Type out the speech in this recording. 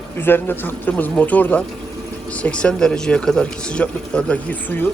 Üzerinde taktığımız motor da 80 dereceye kadarki sıcaklıklardaki suyu.